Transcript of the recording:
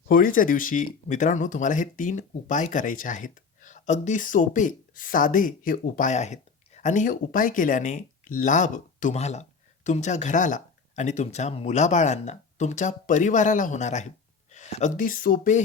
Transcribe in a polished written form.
होळीच्या दिवशी मित्रांनो तुम्हाला हे 3 उपाय करायचे आहेत. अगदी सोपे साधे हे उपाय आहेत आणि हे उपाय केल्याने लाभ तुम्हाला, तुमच्या घराला आणि तुमच्या मुलाबाळांना, तुमच्या परिवाराला होणार आहे. अगदी सोपे.